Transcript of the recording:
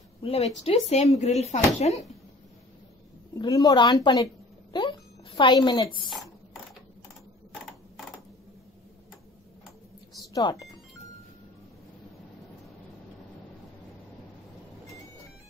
உள்ளே வச்சுட்டு same grill function, grill mode on பண்ணிட்டு 5 minutes start.